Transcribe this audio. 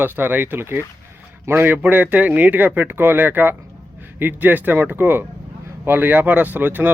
వస్తాయి రైతులకి. మనం ఎప్పుడైతే నీట్గా పెట్టుకోలేక ఇది చేస్తే మటుకు వాళ్ళు వ్యాపారస్తులు వచ్చిన.